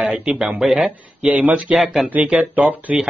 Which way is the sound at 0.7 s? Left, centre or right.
Right.